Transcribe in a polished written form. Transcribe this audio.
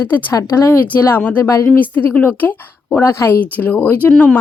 ছাদ ঢালাই হয়েছিল, আমাদের বাড়ির মিস্ত্রিগুলোকে ওরা খাইয়েছিল, ওই জন্য।